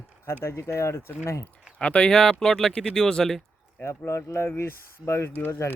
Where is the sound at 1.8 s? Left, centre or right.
Left.